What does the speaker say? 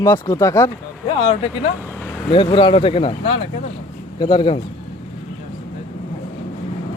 মাছ কোথাকার? আর ওটা কিনা? মেহেরপুর আড়তে কেনা? না না, কেদারগঞ্জ। কেদারগঞ্জ।